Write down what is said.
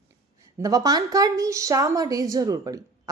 નવા પાન કાર્ડની શા માટે જરૂર પડી?